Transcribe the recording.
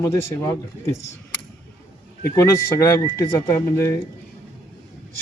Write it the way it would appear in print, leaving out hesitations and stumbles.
मध्ये सेवा घडतेच. एकूणच सगळ्या गोष्टीच आता म्हणजे.